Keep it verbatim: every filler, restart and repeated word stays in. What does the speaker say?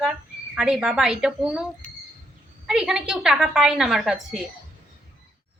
আরে বাবা, এটা কোনো, আরে এখানে কেউ টাকা পায় না আমার কাছে।